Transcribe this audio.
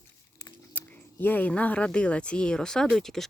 Я її наградила цією розсадою, тільки ж.